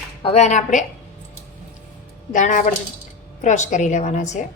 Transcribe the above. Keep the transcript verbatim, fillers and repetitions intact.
હવે આને આપણે દાણા આપણે ક્રશ કરી લેવાના છે.